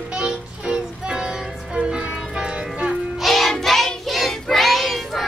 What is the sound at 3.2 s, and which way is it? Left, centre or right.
Child singing, centre.